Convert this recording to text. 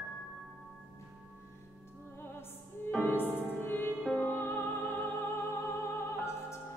Das ist die Nacht.